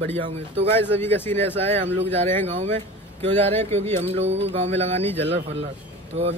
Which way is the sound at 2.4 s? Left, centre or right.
Right.